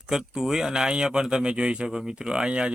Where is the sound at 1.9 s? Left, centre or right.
Centre.